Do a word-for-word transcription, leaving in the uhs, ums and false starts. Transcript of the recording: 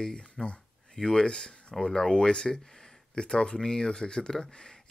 No, U S o la U S de Estados Unidos, etcétera.